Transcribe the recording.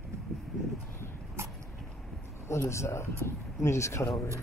What is that? Let me just cut over here.